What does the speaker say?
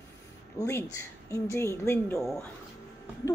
Lindt, indeed, Lindor.